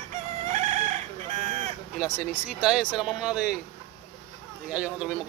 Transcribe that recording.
Y la cenicita esa es la mamá de gallo nosotros mismos.